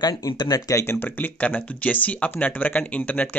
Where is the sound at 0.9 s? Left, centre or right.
Left.